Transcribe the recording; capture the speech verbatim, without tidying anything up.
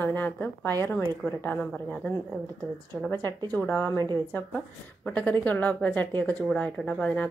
അതിനകത്ത് പയറ് മെഴുക്കുപുരട്ടാന്നും പറഞ്ഞ് അതും എടുത്ത് വെച്ചിട്ടുണ്ട്. അപ്പോൾ ചട്ടി ചൂടാവാൻ വേണ്ടി വെച്ച്, അപ്പോൾ മുട്ടക്കറിക്കുള്ള ചട്ടിയൊക്കെ ചൂടായിട്ടുണ്ട്. അപ്പോൾ അതിനകത്ത്.